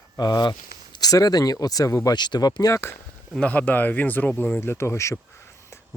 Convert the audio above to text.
Всередині, оце ви бачите вапняк. Нагадаю, він зроблений для того, щоб